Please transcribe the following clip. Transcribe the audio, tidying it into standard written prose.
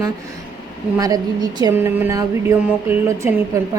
મારા દીદી છે, એમને મને આ વિડીયો મોકલેલો છે ને પણ.